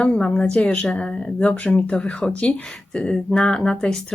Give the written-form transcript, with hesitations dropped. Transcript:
Mam nadzieję, że dobrze mi to wychodzi. Na tej stronie.